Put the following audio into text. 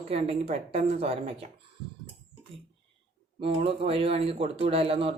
ഒക്കെ ഉണ്ടെങ്കിൽ പെട്ടെന്ന് തോരൻ വയ്ക്കാം. മോളൊക്കെ വരുവാണെങ്കിൽ കൊടുത്തു വിടാമല്ലോ.